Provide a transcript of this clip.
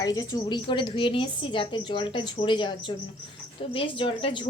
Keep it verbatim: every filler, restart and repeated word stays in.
আর এই যে চুবড়ি করে ধুয়ে নিয়ে এসেছি যাতে জলটা ঝরে যাওয়ার জন্য। তো বেশ জলটা।